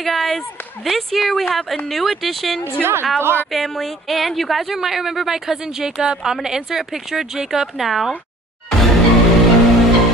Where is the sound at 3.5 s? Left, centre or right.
Centre.